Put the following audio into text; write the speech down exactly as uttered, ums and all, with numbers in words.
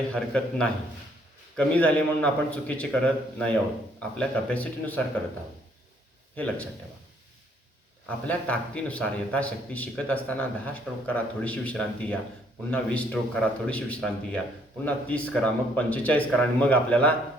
हरकत नाही. कमी झाले म्हणून आपण चुकीचे करत नाही आहोत, आपल्या कपॅसिटीनुसार करत आहोत, हे लक्षात ठेवा. आपल्या ताकदीनुसार यथाशक्ती शिकत असताना दहा स्ट्रोक करा, थोडीशी विश्रांती घ्या, पुन्हा वीस स्ट्रोक करा, थोडीशी विश्रांती घ्या, पुन्हा तीस करा, मग पंचेचाळीस करा आणि मग आपल्याला.